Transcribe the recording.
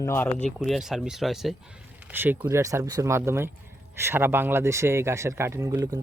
আরও যে courier service রয়েছে সেই কুরিয়ার সার্ভিসের মাধ্যমে সারা বাংলাদেশে এই ঘাসের কাটিংগুলো কিন্তু।